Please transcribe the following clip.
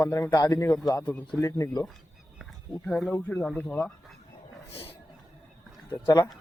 15 मिनिटं आधी निघत होतो, आता थोडंसं लेट निघलो, उठायला उशीर झाला थोडा. तर चला.